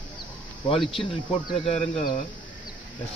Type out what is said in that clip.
వాళ్ళు ఇచ్చిన రిపోర్ట్ ప్రకారంగా.